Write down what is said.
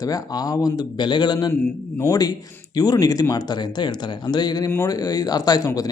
ಆ ಒಂದು ಬೆಲೆಗಳನ್ನು ನೋಡಿ ಇವರು ನಿಗದಿ ಮಾಡ್ತಾರೆ ಅಂತ ಹೇಳ್ತಾರೆ. ಅಂದರೆ ಈಗ ನಿಮ್ಗೆ ನೋಡಿ ಇದು ಅರ್ಥ ಆಯ್ತು ಅನ್ಕೋತೀನಿ.